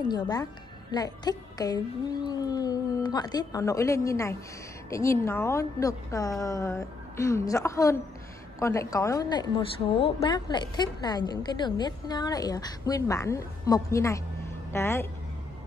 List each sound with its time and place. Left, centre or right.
0.1 s a woman's voice: centre